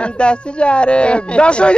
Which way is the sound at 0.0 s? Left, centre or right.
Left.